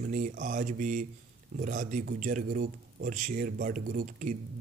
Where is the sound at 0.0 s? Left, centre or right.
Right.